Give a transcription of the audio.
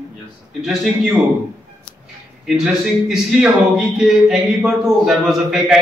Interesting क्यों होगी? Interesting इसलिए होगी कि एंग्री बर्ड तो that was a fake.